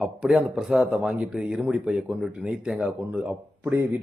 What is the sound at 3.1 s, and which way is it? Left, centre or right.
Speech, centre.